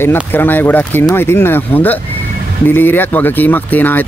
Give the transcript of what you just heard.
එන්නත් කරන අය ගොඩක් ඉන්නවා. ඉතින් හොඳ දිලීරයක් වගකීමක් තියෙන.